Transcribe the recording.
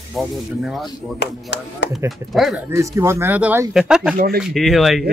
बहुत बहुत धन्यवाद, बहुत बहुत मुबारकबाद। भाई इसकी बहुत मेहनत है भाई, इस लौंडे की। ये भाई।